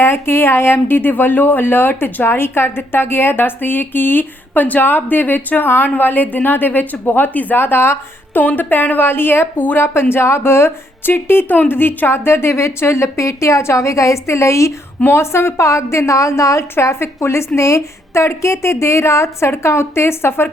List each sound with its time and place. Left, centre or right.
0.0 s a woman's voice: left
16.7 s a woman's voice: left